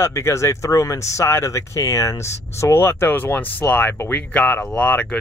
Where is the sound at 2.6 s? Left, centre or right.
Left.